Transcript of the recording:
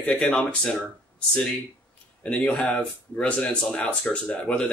Economic center, city, and then you'll have residents on the outskirts of that, whether